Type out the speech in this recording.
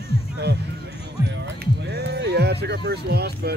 Yeah, I took our first loss, but.